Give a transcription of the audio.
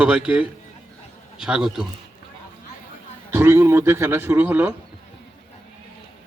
সবাইকে স্বাগতম। থ্রোয়িংয়ের মধ্যে খেলা শুরু হলো।